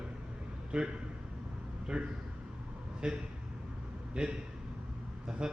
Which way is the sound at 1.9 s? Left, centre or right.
Right.